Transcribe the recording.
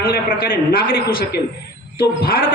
चांगल्या प्रकारे नागरिक होऊ शकेल. तो भारत.